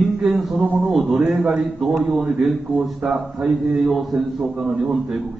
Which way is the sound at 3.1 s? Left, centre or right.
Centre.